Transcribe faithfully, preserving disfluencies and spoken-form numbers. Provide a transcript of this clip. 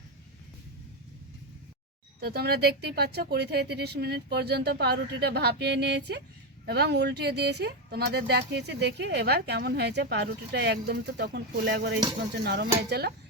তো তোমরা দেখতেই পাচ্ছ কুড়ি থেকে তিরিশ মিনিট পর্যন্ত পাউরুটিটা ভাপিয়ে নিয়েছি এবং উল্টিয়ে দিয়েছি, তোমাদের দেখিয়েছি। দেখি এবার কেমন হয়েছে পাউরুটিটা। একদম তো তখন ফুলে একবার স্পঞ্জ নরম হয়েছিল।